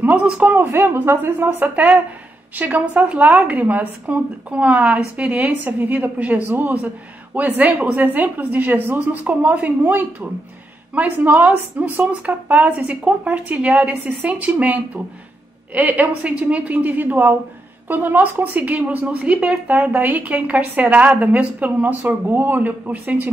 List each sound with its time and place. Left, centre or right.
0.0 s a woman's voice: right